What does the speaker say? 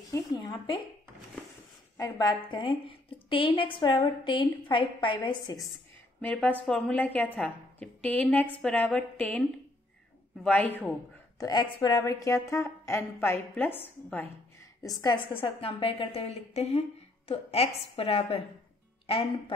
देखिए यहाँ पे अगर बात करें तो टेन एक्स बराबर tan 5 pi by 6, मेरे पास फॉर्मूला क्या था, जब टेन एक्स बराबर टेन वाई हो तो एक्स बराबर क्या था, N pi plus Y. इसका इसके साथ कंपेयर करते हुए लिखते हैं तो एक्स बराबर एन।